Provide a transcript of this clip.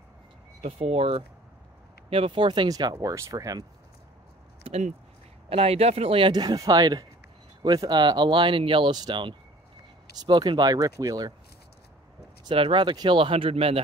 before things got worse for him. And I definitely identified with a line in Yellowstone spoken by Rip Wheeler. Said, "I'd rather kill 100 men than